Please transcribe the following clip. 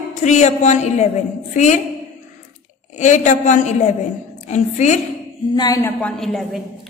3 upon 11, फिर 8 upon 11 and फिर 9 upon 11।